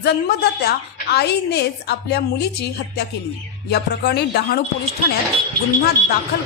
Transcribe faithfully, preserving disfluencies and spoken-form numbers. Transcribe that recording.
जन्मदात्या आईनेच आपल्या मुलीची हत्या केली. या प्रकरणी डहाणू पोलीस ठाण्यात गुन्हा दाखल.